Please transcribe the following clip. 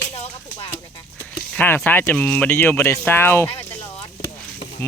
ข้างซ้ายจนบ่ได้อยู่บ่ได้เซา ใช้มาตลอด.